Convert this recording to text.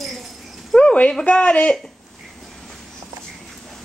Woo, Ava got it.